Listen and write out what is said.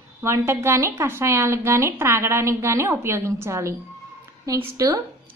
వంటకు కానీ కషాయాలకు కానీ త్రాగడానికి కానీ ఉపయోగించాలి. నెక్స్ట్.